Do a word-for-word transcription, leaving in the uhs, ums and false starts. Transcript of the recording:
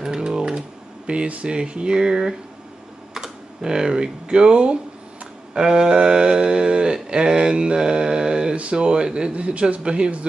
And we'll paste it here. There we go. Uh, and uh, so it, it just behaves.